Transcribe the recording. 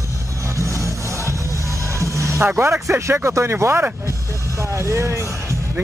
Agora que você chega, eu tô indo embora? Que pariu, hein?